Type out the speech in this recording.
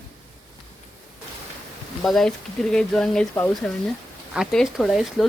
बघायच किती काही जोरान गाईज पाऊस आहे. म्हणजे आता गाईज थोडा स्लो.